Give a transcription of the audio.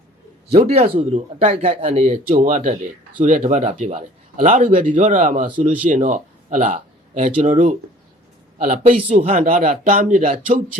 ရုတ်တရက်ဆိုသလိုအတိုက်ခိုက်အန္တရာယ်ကြုံရတတ်တယ်ဆိုတဲ့တပတ်တာဖြစ်ပါတယ်။အလားတူပဲဒီတော့တာမှာဆိုလို့ရှိရင်တော့ဟလာကျွန်တော်တို့ဟလာပိတ်ဆို့ဟန့်တားတာတားမြစ်တာချုပ်ချ